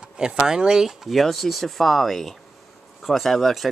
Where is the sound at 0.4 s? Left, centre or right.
Centre.